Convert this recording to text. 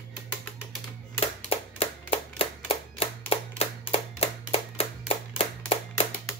(no speech)